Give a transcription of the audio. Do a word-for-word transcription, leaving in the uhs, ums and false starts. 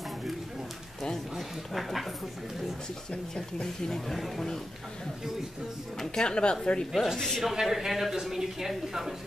Ten, eleven, twelve, thirteen, fourteen, fifteen, sixteen, seventeen, eighteen, nineteen, twenty. I'm counting about thirty plus. And just because you don't have your hand up doesn't mean you can't comment.